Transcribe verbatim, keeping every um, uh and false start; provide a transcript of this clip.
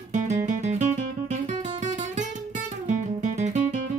(no speech)